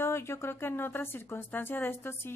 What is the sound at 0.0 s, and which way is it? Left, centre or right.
Speech, left.